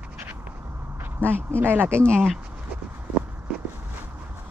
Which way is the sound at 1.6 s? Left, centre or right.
Right.